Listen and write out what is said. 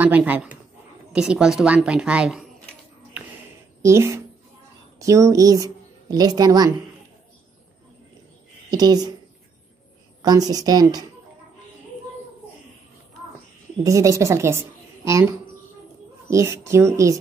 1.5. This equals to 1.5. If Q is less than 1, it is consistent. This is the special case. And if Q is